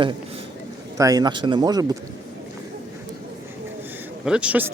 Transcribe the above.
Та інакше не може бути. До речі, щось.